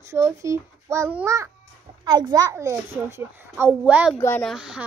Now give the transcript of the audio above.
Trophy. Well, not exactly a trophy. And we're gonna have.